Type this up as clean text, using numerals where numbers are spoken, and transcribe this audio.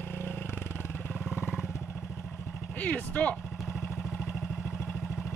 Isto!